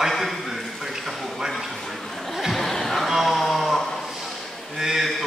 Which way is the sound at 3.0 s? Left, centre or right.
Centre.